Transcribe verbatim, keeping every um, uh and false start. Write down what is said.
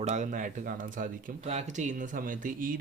ലോഡാകുന്നതായിട്ട് കാണാൻ സാധിക്കും. ട്രാക്ക് ചെയ്യുന്ന സമയത്ത് ഈ